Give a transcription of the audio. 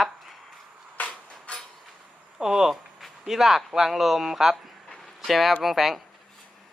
โอ้วิบากวางลมครับ ใช่ไหมครับน้องแฟรงค์?